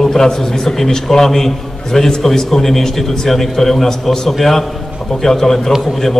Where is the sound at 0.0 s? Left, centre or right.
Centre.